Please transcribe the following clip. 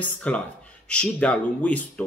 Sclavi. Și de-a lungul istoriei,